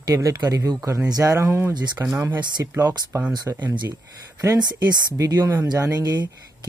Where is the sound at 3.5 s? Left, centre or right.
Right.